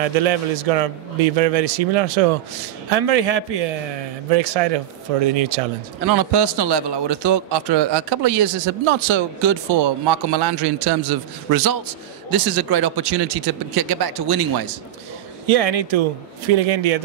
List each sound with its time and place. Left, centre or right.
0.0 s a man's voice: right
4.3 s a man's voice: right
6.1 s a man's voice: right
15.4 s a man's voice: right
16.4 s a man's voice: right